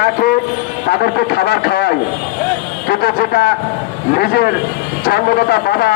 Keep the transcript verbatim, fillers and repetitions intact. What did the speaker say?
খেয়ে তাদেরকে খাবার খাওয়াই, কিন্তু যেটা নিজের জন্মদাতা বাবা।